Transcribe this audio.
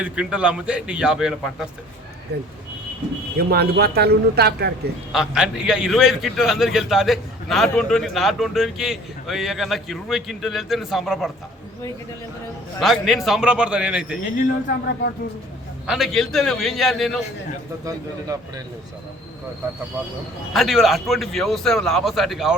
Quintal అమ్మితే నీకు 50,000 పంట వస్తుంది. ఇక మందు బత్తాలు ట్రాక్టర్కి. అంటే ఇక 25 క్వింటల్ అందరికి వెళ్తా. అదే నా టొంటోనికి ఇక నాకు 20 క్వింటల్ వెళ్తే నేను సంబరపడతా. నేను సంబరపడతా నేనైతే. అంటే వెళ్తే నేను ఏం చేయాలి నేను? అంటే ఇవాళ అటువంటి వ్యవసాయం లాభసాటి కావడం.